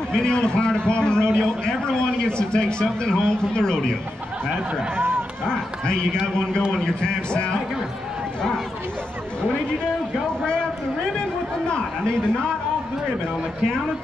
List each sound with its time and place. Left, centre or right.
0.1 s a man's voice: left
4.9 s a sound: right
5.4 s a man's voice: left
10.4 s a man's voice: left